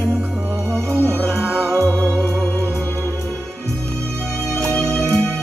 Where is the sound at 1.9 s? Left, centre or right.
Centre.